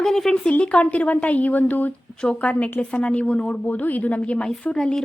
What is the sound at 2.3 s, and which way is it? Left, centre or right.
A woman's voice, left.